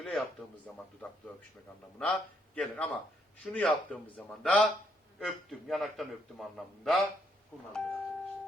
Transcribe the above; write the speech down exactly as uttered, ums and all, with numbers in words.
Yaptığımız zaman dudak dudağa öpüşmek anlamına gelir. Ama şunu yaptığımız zaman da öptüm, yanaktan öptüm anlamında kullanılır arkadaşlar.